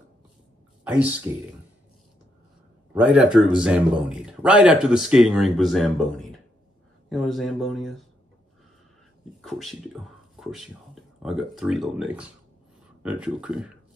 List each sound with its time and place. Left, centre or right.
0.8 s a man's voice: centre
2.9 s a man's voice: centre
9.4 s a man's voice: centre